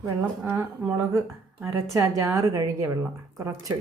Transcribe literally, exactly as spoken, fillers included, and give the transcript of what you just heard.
വെള്ളം, ആ മുളക് അരച്ച ആ ജാറ് കഴുകിയ വെള്ളം കുറച്ച്.